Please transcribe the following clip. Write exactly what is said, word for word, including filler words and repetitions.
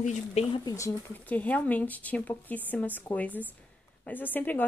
Um vídeo bem rapidinho, porque realmente tinha pouquíssimas coisas. Mas eu sempre gosto.